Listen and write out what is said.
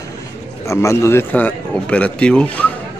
A mando de este operativo.